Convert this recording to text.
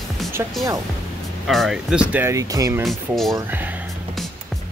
Check me out. All right, this daddy came in for